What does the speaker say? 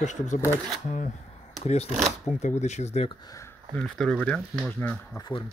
Чтобы забрать кресло с пункта выдачи СДЭК. Ну или второй вариант, можно оформить.